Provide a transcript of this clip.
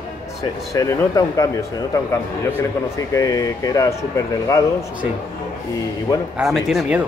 Se le nota un cambio, se le nota un cambio. Yo que le conocí que era súper delgado. Sí. Y bueno. Ahora me tiene miedo.